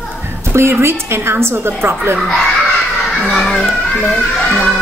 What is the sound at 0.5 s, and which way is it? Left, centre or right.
A woman's voice, right.